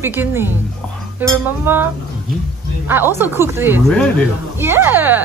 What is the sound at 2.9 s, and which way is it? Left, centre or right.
A woman's voice, centre.